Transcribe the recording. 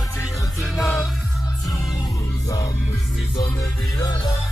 Die ganze Nacht. Zusammen ist die Sonne wieder lacht.